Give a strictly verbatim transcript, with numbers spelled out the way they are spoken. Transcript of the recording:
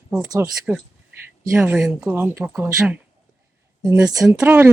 Полтавську ялинку вам покажемо. І не центральну.